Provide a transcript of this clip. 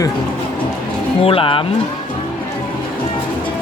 งูหลาม